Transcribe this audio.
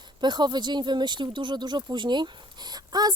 Pechowy dzień wymyślił dużo, dużo później. A